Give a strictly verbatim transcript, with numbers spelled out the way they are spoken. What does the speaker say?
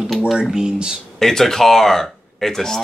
What the word means. It's a car. It's a car.